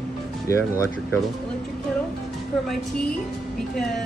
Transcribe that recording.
Yeah, an electric kettle. Electric kettle for my tea because.